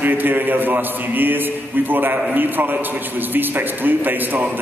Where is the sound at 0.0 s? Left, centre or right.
Right.